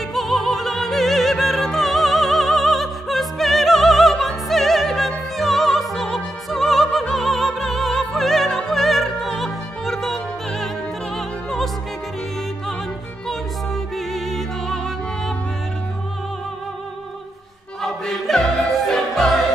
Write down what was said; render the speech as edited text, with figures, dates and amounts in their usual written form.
La libertad lo esperaban silencioso, su palabra fue la puerta por donde entran los que gritan con su vida la verdad.